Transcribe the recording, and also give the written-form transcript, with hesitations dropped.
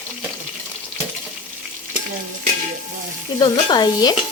ഇതൊന്ന് പയ്യെ.